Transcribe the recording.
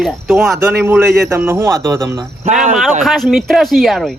તો વાંધો નહીં, હું લઈ જાય તમને. શું વાંધો તમને? ના, મારો ખાસ મિત્ર છે યાર.